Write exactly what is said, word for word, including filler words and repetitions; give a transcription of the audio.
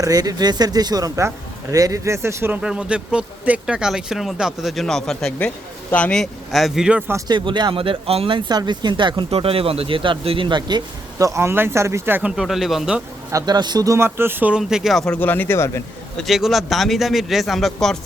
Ready ড্রেসের যে শোরুমটা, রেডি ড্রেসের শোরুমটার মধ্যে প্রত্যেকটা কালেকশনের মধ্যে আপনাদের জন্য অফার থাকবে। তো আমি ভিডিওর ফার্স্টেই বলি, আমাদের অনলাইন সার্ভিস কিন্তু এখন টোটালি বন্ধ, যেহেতু আর দুই দিন বাকি, তো অনলাইন সার্ভিসটা এখন টোটালি বন্ধ। আপনারা শুধুমাত্র শোরুম থেকে অফারগুলো নিতে পারবেন। তো যেগুলো দামি দামি ড্রেস আমরা কটস।